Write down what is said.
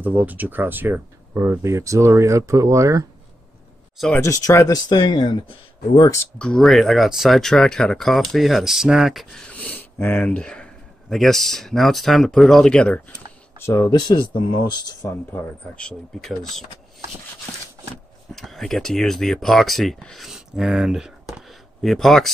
The voltage across here for the auxiliary output wire. So I just tried this thing and it works great. I got sidetracked, had a coffee, had a snack, and I guess now it's time to put it all together. So this is the most fun part, actually, because I get to use the epoxy, and the epoxy